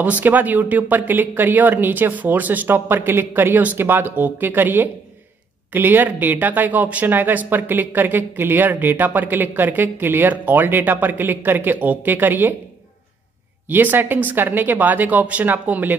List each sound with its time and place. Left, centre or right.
0.0 s speech: right
13.7 s speech: right